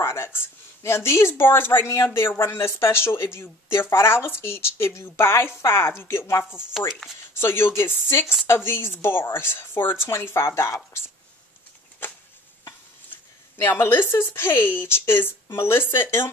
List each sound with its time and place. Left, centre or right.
0.0 s a sound: left
0.8 s a woman's voice: left
6.9 s speech: centre
7.3 s a woman's voice: left
12.0 s a sound: left
13.1 s a woman's voice: left